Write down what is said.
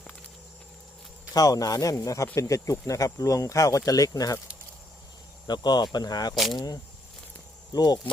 ข้าวหนาแน่นนะครับ เป็นกระจุกนะครับรวงข้าวก็จะเล็กนะครับ แล้วก็ปัญหาของ โรค